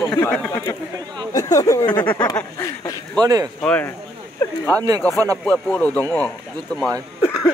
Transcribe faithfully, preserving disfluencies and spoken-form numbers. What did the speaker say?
Bani. Hoi. Am ning ka fan apu apu lo dong o ju to mai.